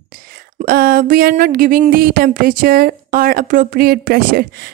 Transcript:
We are not giving the temperature or appropriate pressure.